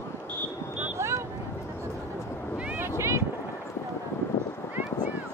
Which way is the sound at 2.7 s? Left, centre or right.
Right.